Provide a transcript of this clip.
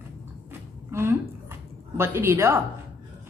เบิดอีดีเด้อ